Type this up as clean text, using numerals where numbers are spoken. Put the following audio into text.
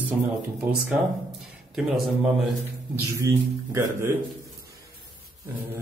Strony Altum Polska. Tym razem mamy drzwi Gerdy.